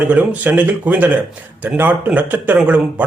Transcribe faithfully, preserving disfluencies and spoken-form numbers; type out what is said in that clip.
சென்னையில் குவிந்தன. தென்னாட்டு நட்சத்திரங்களும்.